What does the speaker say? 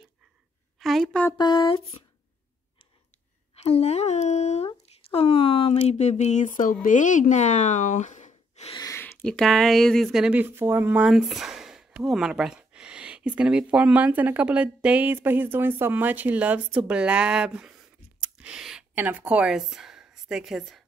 Hi, Papas. Hello. Oh, my baby is so big now. You guys, he's gonna be 4 months. Oh, I'm out of breath. He's gonna be 4 months in a couple of days, but he's doing so much. He loves to blab. And of course, stick his